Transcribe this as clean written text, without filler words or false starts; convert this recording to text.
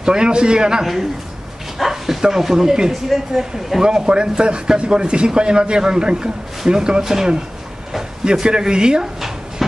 Todavía no se llega a nada. Estamos con un pie. Jugamos 40, casi 45 años en la tierra en Renca y nunca hemos tenido nada. Dios quiere que hoy día.